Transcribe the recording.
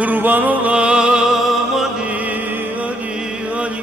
Kurban olam Ali, Ali, Ali.